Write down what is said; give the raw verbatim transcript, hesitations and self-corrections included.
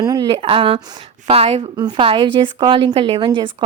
Five five చేసుకోవాలి, ఇంకా eleven చేసుకోవాలి.